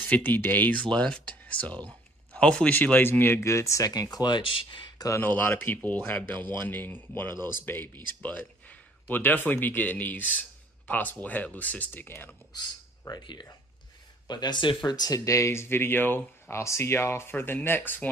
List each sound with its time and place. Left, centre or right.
0.1 s speech: left
0.8 s speech: centre; by 4.7 s left
4.9 s a sound: left
5.2 s speech: left
13.2 s speech: left